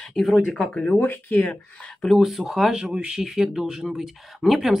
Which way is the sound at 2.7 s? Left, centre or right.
Centre.